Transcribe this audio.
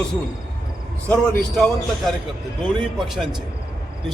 असून सर्व निष्ठावंत कार्यकर्ते दोन्ही पक्षांचे.